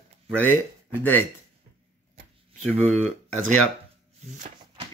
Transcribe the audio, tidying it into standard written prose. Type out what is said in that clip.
Vous l'avez? Le Dalet. Monsieur Azria.